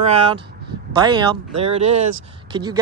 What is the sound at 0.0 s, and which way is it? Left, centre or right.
Speech, centre.